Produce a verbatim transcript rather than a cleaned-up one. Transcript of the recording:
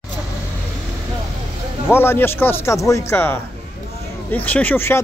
Wola Nieszkowska dwójka. I Krzysiu wsiada.